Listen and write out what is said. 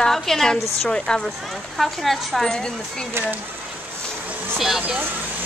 How can I destroy everything? How can I try Put it in the finger and take it.